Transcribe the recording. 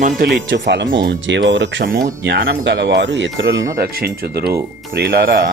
మంతులు ఇచ్చు ఫలము జీవవృక్షము, జ్ఞానం గలవారు ఇతరులను రక్షించుదురు. ప్రియులారా,